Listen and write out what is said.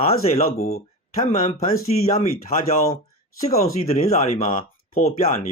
50လောက်ကိုထပ်မံဖမ်းဆီးရမိထားကြောင်းစစ်ကောင်စီသတင်းစာတွေမှာဖော်ပြနေ